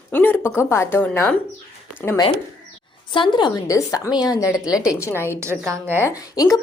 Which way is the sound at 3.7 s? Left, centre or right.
Left.